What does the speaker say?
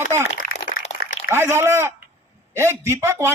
आता काय झालं? एक दीपक.